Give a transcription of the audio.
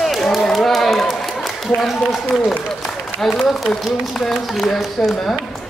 All right, wonderful. I love the groomsman's reaction, huh?